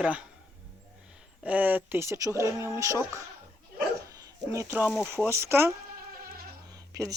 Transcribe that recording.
1000 гривень мішок. Нітроамофоска.